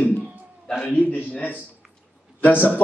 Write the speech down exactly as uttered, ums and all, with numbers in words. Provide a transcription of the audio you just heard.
Dans le livre de Genèse, There's a